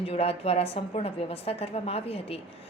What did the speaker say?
ઝીંઝુડા દ્વારા સંપૂર્ણ વ્યવસ્થા કરવામાં આવી હતી.